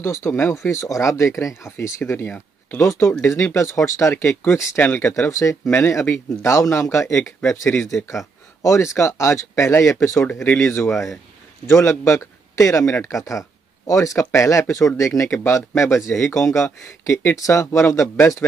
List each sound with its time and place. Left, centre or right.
0.0 s speech: left
0.7 s speech: left
4.4 s speech: left
5.7 s speech: left